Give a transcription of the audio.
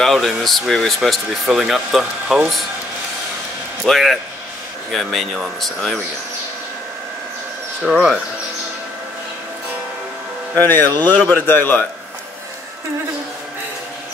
Welding, this is where we're supposed to be filling up the holes. Look at it. You go manual on this. Oh, there we go. It's alright. Only a little bit of daylight.